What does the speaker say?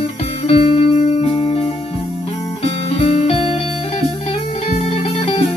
(no speech)